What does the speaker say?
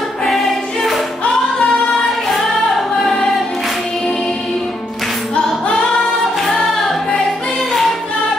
Praise you, oh Lord, you're worthy of all the praise. We lift our